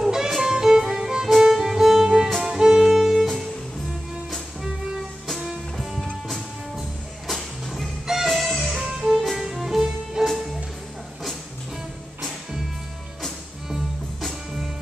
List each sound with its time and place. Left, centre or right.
0.0 s music: centre
7.2 s music: centre
10.2 s music: centre
12.2 s music: centre
13.7 s music: centre